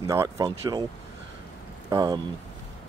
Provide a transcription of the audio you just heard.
not functional.